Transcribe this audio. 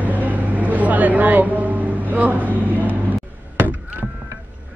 Solid 9. Oh.